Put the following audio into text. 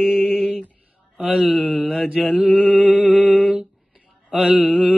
अल अजल। अल।